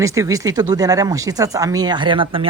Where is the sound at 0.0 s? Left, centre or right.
Centre.